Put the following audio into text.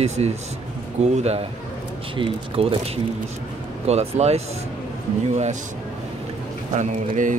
This is Gouda cheese, Gouda slice from US. I don't know what it is.